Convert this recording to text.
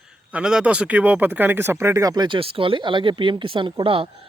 అన్నదాత సుఖీభవ పథకానికి సపరేట్గా అప్లై చేసుకోవాలి. అలాగే పిఎం కిసాన్ కూడా.